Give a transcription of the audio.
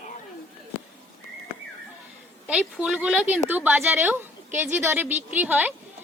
এই ফুলগুলো কিন্তু বাজারেও কেজি দরে বিক্রি হয়।